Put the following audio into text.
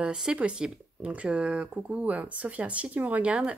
C'est possible. Donc coucou Sophia, si tu me regardes.